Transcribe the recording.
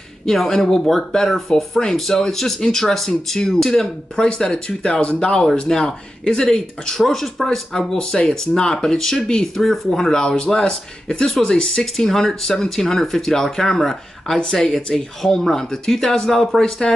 You know, and it will work better full frame. So it's just interesting to see them priced at $2,000. Now, is it a atrocious price? I will say it's not, but it should be $300 or $400 less. If this was a $1,600, $1,750 camera, I'd say it's a home run. The $2,000 price tag.